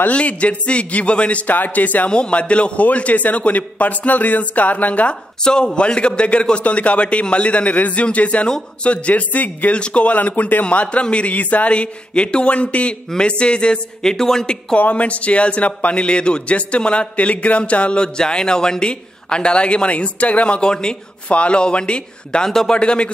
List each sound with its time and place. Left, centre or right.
0.1 s a man's voice: left
1.5 s speech: left
2.0 s a man's voice: left
5.4 s a man's voice: centre; by 9.8 s left
9.8 s speech: left
10.1 s a man's voice: left
14.1 s speech: centre
14.8 s speech: left
22.4 s speech: centre
22.8 s speech: left